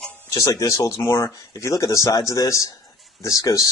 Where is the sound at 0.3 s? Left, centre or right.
Left.